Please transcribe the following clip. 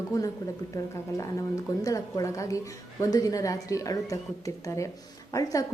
ಮಗುವನ್ನ ಕೂಡ ಬಿಟ್ಟು ಬರೋಕ್ಕಾಗಲ್ಲ ಅನ್ನೋ ಒಂದು ಗೊಂದಲಕ್ಕೊಳಗಾಗಿ ಒಂದು ದಿನ ರಾತ್ರಿ ಅಳುತ್ತಾ ಕೂತಿರ್ತಾರೆ. ಅಳ್ತಾ.